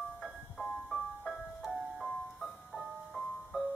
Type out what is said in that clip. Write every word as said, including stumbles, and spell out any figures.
(no speech)